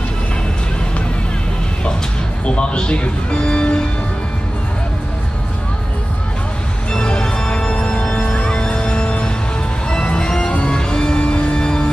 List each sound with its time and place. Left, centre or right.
2.4 s speech: left
6.9 s organ: left
8.1 s music: left